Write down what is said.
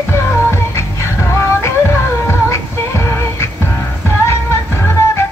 전에 결혼은 할런지. 사랑만 주다.